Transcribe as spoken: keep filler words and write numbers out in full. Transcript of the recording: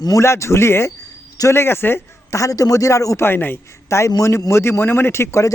মূলা ঝুলিয়ে চলে গেছে, তাহলে তো মোদির আর উপায় নাই। তাই মোদি মনে মনে ঠিক করে।